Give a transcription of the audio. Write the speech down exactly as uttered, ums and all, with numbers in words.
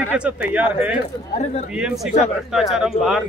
तरीके से तैयार है। B M C का भ्रष्टाचार हम बाहर।